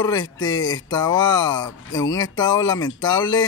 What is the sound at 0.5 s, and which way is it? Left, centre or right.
Speech, centre.